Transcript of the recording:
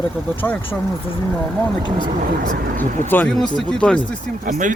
Перекладача, якщо вам не зрозуміло мова, на якій ми спілкуємося. Клопотання, Згідно статті клопотання. 307 А ми